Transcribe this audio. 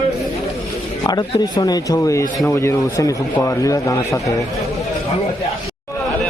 3826, નવું જીરું semi super લીલા દાણા સાથે.